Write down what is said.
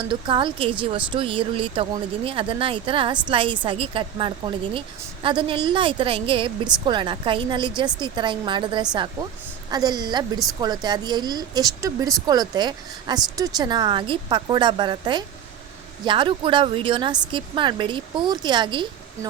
ಒಂದು 1/4 kg ಈರುಳ್ಳಿ ತೊಗೊಂಡಿದ್ದೀನಿ. ಅದನ್ನು ಈ ಥರ ಸ್ಲೈಸಾಗಿ ಕಟ್ ಮಾಡ್ಕೊಂಡಿದ್ದೀನಿ. ಅದನ್ನೆಲ್ಲ ಈ ಥರ ಹಿಂಗೆ ಬಿಡಿಸ್ಕೊಳ್ಳೋಣ. ಕೈನಲ್ಲಿ ಜಸ್ಟ್ ಈ ಥರ ಹಿಂಗೆ ಮಾಡಿದ್ರೆ ಸಾಕು, ಅದೆಲ್ಲ ಬಿಡಿಸ್ಕೊಳ್ಳುತ್ತೆ. ಅದು ಎಷ್ಟು ಬಿಡಿಸ್ಕೊಳ್ಳುತ್ತೆ ಅಷ್ಟು ಚೆನ್ನಾಗಿ ಪಕೋಡ ಬರುತ್ತೆ. ಯಾರೂ ಕೂಡ ವಿಡಿಯೋನ ಸ್ಕಿಪ್ ಮಾಡಬೇಡಿ, ಪೂರ್ತಿಯಾಗಿ.